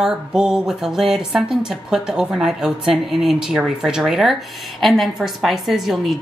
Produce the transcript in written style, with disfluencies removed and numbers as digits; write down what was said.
Bowl with a lid, something to put the overnight oats in and into your refrigerator. And then for spices, you'll need